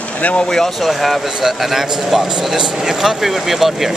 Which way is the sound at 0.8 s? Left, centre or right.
Centre.